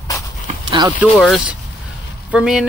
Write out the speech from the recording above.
Outdoors for me and